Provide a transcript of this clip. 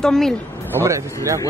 2.000. Hombre, si sería.